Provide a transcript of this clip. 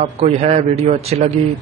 आपको यह वीडियो अच्छी लगी।